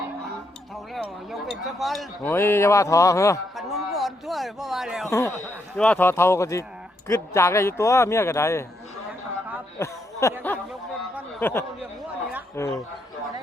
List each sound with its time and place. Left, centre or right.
0.9 s speech: centre
3.5 s speech: centre
9.7 s a sound: centre
10.4 s speech: centre